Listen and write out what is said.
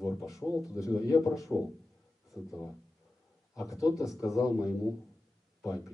Двор пошел туда-сюда. И я прошел с этого. А кто-то сказал моему папе.